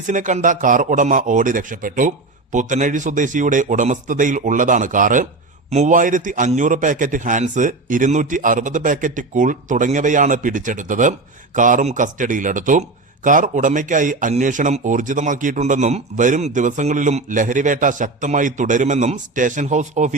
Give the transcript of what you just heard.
പോലീസിനെ കണ്ട കാർ ഉടമ ഓടി രക്ഷപ്പെട്ടു. പുത്തനഴി സ്വദേശിയുടെ ഉടമസ്ഥതയിൽ ഉള്ളതാണ് car. 3500 packet Hans, 260 packet cool തുടങ്ങിയവയാണ് പിടിച്ചെടുത്തത്. കാറും കസ്റ്റഡിയിലെടുത്തു. കാർ ഉടമയ്ക്കായി അന്വേഷണം ഊർജിതമാക്കിയിട്ടുണ്ടെന്നും വരും ദിവസങ്ങളിലും ലഹരിവേട്ട ശക്തമായി തുടരുമെന്നും സ്റ്റേഷൻ ഹൌസ്.